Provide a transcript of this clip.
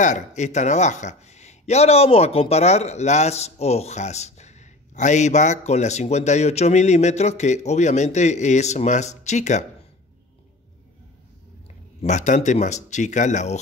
Esta navaja. Y ahora vamos a comparar las hojas. Ahí va con la 58 milímetros, que obviamente es más chica. Bastante más chica la hoja.